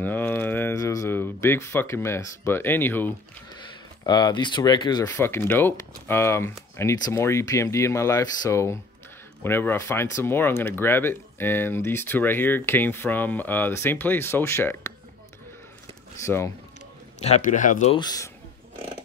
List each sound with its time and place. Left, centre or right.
0.0 s speech: centre
16.3 s speech: centre
17.2 s speech: left
17.9 s speech: centre